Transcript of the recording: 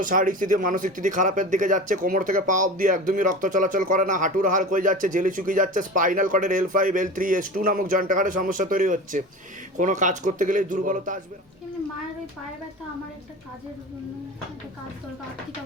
শারীরিক স্থিতি, মানসিক স্থিতি খারাপের দিকে যাচ্ছে। কোমর থেকে পা অবধি একদমই রক্ত চলাচল করে না, হাঁটুর হাড় ক্ষয়ে যাচ্ছে, জেলি শুকিয়ে যাচ্ছে, স্পাইনাল কর্ডের L5 L3 S2 নামক জয়েন্ট সমস্যা তৈরি হচ্ছে। কোনো কাজ করতে গেলে দুর্বলতা আসবে। এমনি মায়ের ওই পায়ে ব্যথা, আমার একটা কাজের জন্য একটা কাজ দরকার, আর্থিক।